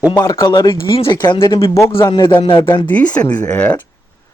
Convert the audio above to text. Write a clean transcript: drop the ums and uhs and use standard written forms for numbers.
O markaları giyince kendini bir bok zannedenlerden değilseniz eğer.